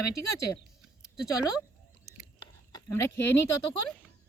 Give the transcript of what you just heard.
ঠিক আছে? তো চলো আমরা খেয়ে নিই ততক্ষণ।